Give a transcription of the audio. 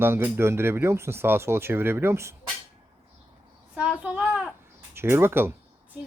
Döndürebiliyor musun? Sağa sola çevirebiliyor musun? Sağa sola. Çevir bakalım.